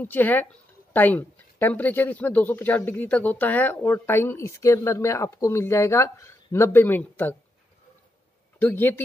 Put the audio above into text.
नीचे है time, temperature इसमें 250 डिग्री तक होता है और टाइम इसके अंदर में आपको मिल जाएगा 90 मिनट तक। तो ये।